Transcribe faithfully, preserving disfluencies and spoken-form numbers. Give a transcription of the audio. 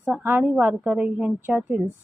आणि वारकरी ह्यांच्यातील.